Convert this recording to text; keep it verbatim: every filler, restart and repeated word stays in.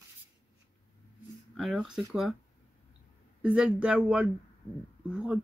Alors, c'est quoi? Zelda World... World.